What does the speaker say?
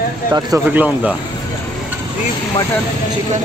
Tak to wygląda. Beef, mutton, chicken.